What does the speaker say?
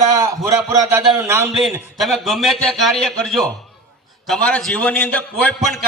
હુરાપુરા દાદાનું નામ લઈને તમે ગમે તે કાર્ય કરજો, તમારા જીવનની અંદર કોઈ પણ.